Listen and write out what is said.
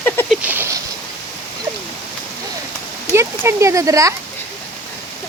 ಎತ್ತು ಚಂಡಿ ಅದದ್ರ.